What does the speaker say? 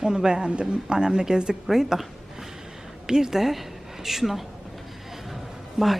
Onu beğendim. Annemle gezdik burayı da. Bir de şunu.